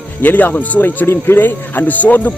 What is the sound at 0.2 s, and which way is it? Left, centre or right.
Speech, left.